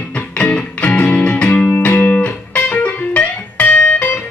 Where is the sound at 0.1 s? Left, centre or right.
Left.